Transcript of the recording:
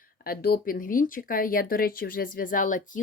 До пінгвінчика я, до речі, вже зв'язала тіло.